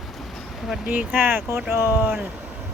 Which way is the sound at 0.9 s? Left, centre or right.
Right.